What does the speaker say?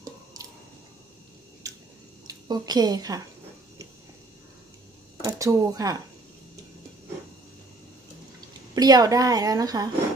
โอเคค่ะ ปลาทูค่ะ เปรี้ยวได้แล้วนะคะ